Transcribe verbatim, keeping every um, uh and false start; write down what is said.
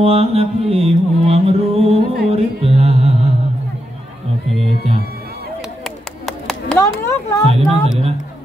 วงนะพี่ห่วงรู้หรือเปล่า โอเคจ้ะ ลงลูกลง ใส่เลยไหมใส่เลยไหม